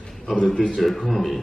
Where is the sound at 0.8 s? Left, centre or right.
Centre.